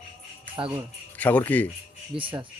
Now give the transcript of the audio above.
সাগর। সাগর কি? বিশ্বাস।